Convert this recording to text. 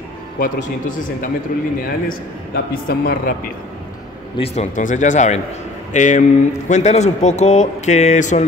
460 metros lineales, la pista más rápida. Listo, entonces ya saben. Cuéntanos un poco qué son.